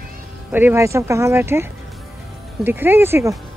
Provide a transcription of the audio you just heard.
और ये भाई साहब कहाँ बैठे दिख रहे हैं किसी को?